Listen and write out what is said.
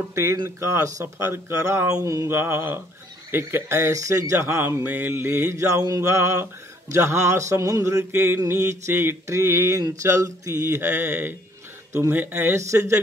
Train का सफर कराऊंगा, एक ऐसे जहां में ले जाऊंगा जहां समुद्र के नीचे ट्रेन चलती है। तुम्हें ऐसे जगह।